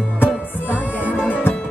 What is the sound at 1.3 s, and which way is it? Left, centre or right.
Music, left.